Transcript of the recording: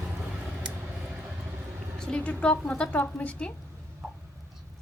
আসলে একটু টক মতো, টক মিষ্টি।